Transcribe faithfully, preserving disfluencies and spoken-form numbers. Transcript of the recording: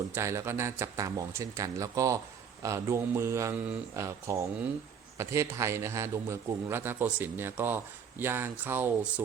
นใจแล้วก็น่าจับตามองเช่นกัน แล้วก็ ดวงเมืองของประเทศไทยนะฮะดวงเมืองกรุงรัตนโกสินทร์เนี่ยก็ย่างเข้าสู่